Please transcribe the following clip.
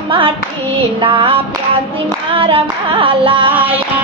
માટીના પ્યાસી મારા વાલા.